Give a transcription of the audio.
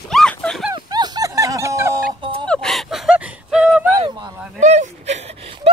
Thaimaalainen.